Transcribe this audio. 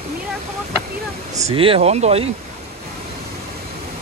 Mira cómo se tira. Sí, es hondo ahí.